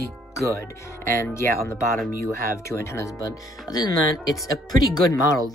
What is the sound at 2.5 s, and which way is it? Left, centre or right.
Speech, left.